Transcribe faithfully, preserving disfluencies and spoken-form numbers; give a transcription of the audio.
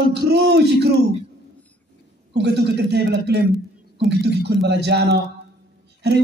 Kru chi kru. Kum ketu ke kente bala klem, kum kitu ki kun bala jano. Hari.